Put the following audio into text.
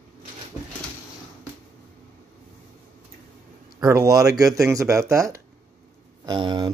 Heard a lot of good things about that.